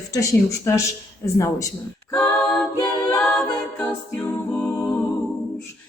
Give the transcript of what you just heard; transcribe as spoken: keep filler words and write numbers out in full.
Wcześniej już też znałyśmy. Kąpielowy kostium włóż.